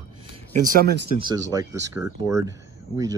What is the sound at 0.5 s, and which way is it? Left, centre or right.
Speech, right.